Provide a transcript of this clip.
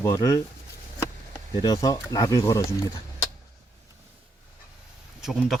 레버를 내려서 락을 걸어줍니다. 조금 더.